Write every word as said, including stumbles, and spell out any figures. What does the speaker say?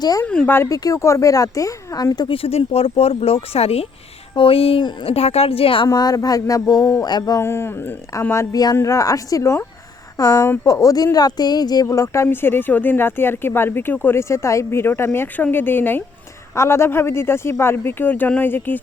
যে বারবিকিউ করবে রাতে। আমি তো কিছুদিন পর পর ব্লগ সারি। ওই ঢাকার যে আমার ভাগনা বউ এবং আমার বিয়ানরা আসছিল, ওদিন রাতেই যে ব্লগটা আমি সেরেছি, ওদিন রাতে আর কি বারবিকিউ করেছে, তাই ভিডিওটা আমি একসঙ্গে দিই নাই, আলাদাভাবে দিতেছি। বারবিকিউর জন্য এই যে কি।